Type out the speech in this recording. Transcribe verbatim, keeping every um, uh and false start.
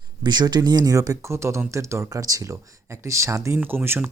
বিষয়টি নিয়ে নিরপেক্ষ তদন্তের দরকার ছিল। একটি স্বাধীন কমিশন।